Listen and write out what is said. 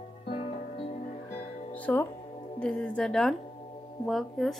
So this is the done work is.